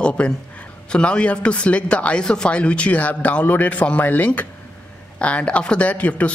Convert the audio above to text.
Open. So now you have to select the ISO file which you have downloaded from my link, and after that you have to